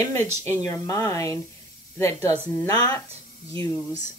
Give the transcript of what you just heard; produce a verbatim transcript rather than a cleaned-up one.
Image in your mind that does not use.